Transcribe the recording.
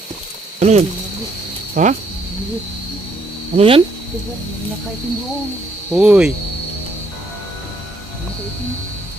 Ano yun? Ha? Ano yan? Ito bro, may nakaitim bro. Uy. May nakaitim.